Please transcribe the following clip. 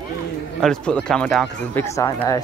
I just put the camera down because there's a big sign there.